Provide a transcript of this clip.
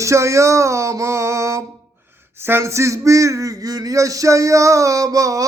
Yaşayamam. Sensiz bir gün yaşayamam.